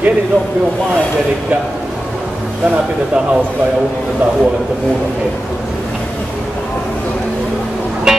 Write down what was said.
Get it off your mind, eli tänään pidetään hauskaa ja unohdetaan huolet ja murheet.